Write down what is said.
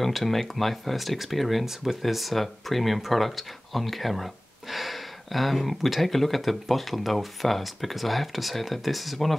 Going to make my first experience with this premium product on camera. We take a look at the bottle though first, because I have to say that this is one of